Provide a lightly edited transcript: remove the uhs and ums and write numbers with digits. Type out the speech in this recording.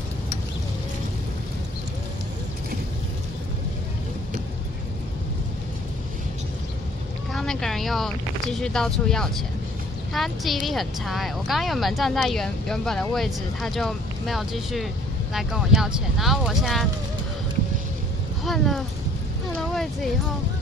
刚刚那个人又继续到处要钱，他记忆力很差哎。我刚刚原本站在原本的位置，他就没有继续来跟我要钱。然后我现在换了位置以后。